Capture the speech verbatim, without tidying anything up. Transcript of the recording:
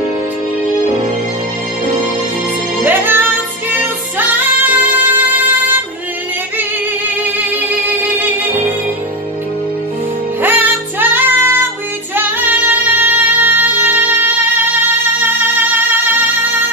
So let us do some living after we die.